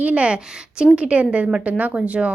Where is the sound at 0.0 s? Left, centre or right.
Right.